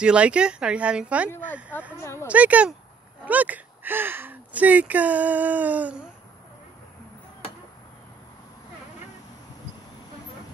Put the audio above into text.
Do you like it? Are you having fun? Up and down, look. Jacob, look. Jacob.